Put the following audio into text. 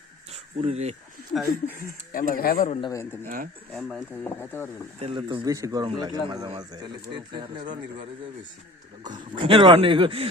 উরে রে। এমবা খাই পারবেন না ভাই তুমি? এমবা খাইতে পারবেন না। তেলে তো বেশি গরম লাগে মাঝে মাঝে। রনির ঘরে যায় বেশি। রনি।